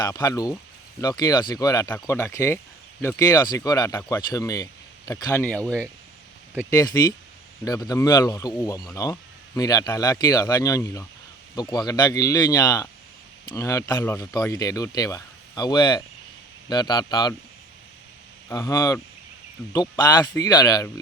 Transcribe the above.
ဖးဒိၣ်, ဒီးကဲထီၣ်စ့ၢ်ကီးဝဲဒၣ်တၢ်ကီတၢ်ခဲ, ဒီးကဲထီၣ်စ့ၢ်ကီးဝဲဒၣ်တၢ်ကွၢ်ဆၢၣ်မဲာ်တခါန့ၣ် အဝဲ ပတဲသ့, ဒီးပသမၢအလီၢ်တအိၣ်ဘၣ်မ့ၢ်နီၤ. မ့ၢ်ဒၣ်တၢ်လၢအကဲထီၣ်သးညီနုၢ်လီၤ. ပကွၢ်ကဒါက့ၤလၢညါ တၢ်လီၢ်တတီၤယတအဲၣ်ဒိးတဲဘၣ်. အဝဲ ဒီးတၢ် ဒိးပာ်သံဒၣ်ဒီး